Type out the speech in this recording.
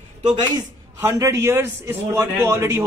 तो guys 100 years इस spot को ऑलरेडी।